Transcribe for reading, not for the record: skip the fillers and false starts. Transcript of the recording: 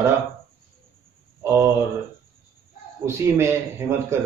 और उसी में हेमंत कर।